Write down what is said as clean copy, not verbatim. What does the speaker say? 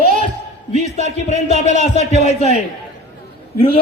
20 तारखेपर्यंत आपल्याला असा ठेवायचा आहे. विरोधक.